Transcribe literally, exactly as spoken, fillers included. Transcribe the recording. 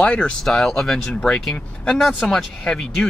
Lighter style of engine braking and not so much heavy duty.